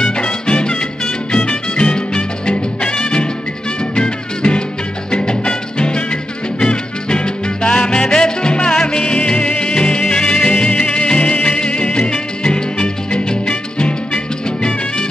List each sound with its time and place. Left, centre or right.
0.0 s music: left